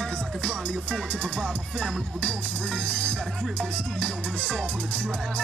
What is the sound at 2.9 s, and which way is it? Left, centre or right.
Speech, left.